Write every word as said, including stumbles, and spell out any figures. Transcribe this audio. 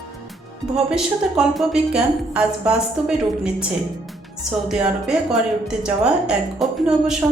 ভবিষ্যতের কল্পবিজ্ঞান আজ বাস্তবে রূপ নিচ্ছে। সৌদি আরবে গড়ে উঠতে যাওয়া এক অভিনব।